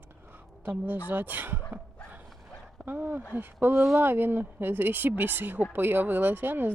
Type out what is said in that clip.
Там лежать. А, полила, він ще більше його появилось. Я не